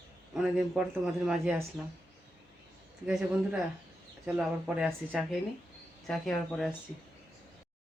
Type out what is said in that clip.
অনেকদিন পর তোমাদের মাঝে আসলাম। ঠিক আছে বন্ধুরা, চলো আবার পরে আসছি, চা খেয়ে নিই, চা খেয়ে আবার পরে আসছি।